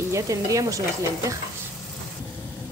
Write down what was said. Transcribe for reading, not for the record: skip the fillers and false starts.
Y ya tendríamos las lentejas.